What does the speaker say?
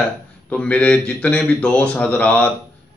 तो मेरे जितने भी दोस्त हजरात।